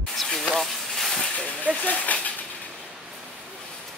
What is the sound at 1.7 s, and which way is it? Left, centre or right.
Speech, left.